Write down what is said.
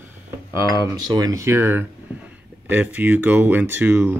So in here, if you go into